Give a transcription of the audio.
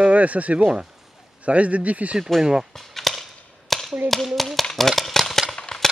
Ouais, ça c'est bon là. Ça risque d'être difficile pour les noirs. Faut les déloger. Ouais.